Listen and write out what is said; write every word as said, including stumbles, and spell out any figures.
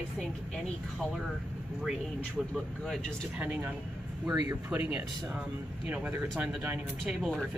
I think any color range would look good, just depending on where you're putting it, um, you know, whether it's on the dining room table or if